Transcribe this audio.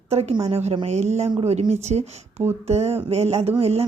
അത്രയ്ക്ക് മനോഹരമാണ്. എല്ലാം കൂടെ ഒരുമിച്ച് പൂത്ത് അതും എല്ലാം.